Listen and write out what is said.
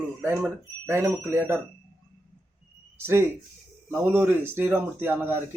Dynamic leader Shri Navuluri Sriramamurthy అన్నగారికి.